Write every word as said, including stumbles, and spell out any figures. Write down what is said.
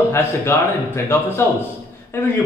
Has a garden in front of his house. And when you